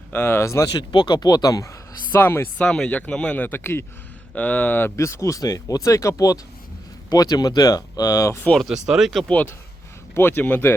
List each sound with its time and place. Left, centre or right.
0.1 s speech: left
0.7 s speech: left
2.1 s speech: left
2.6 s speech: centre
4.9 s speech: left
8.5 s speech: centre
9.2 s speech: centre